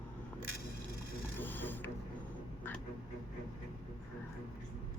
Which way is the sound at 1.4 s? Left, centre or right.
Centre.